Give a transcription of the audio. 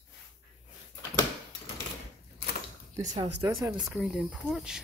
This house does have a screened-in porch.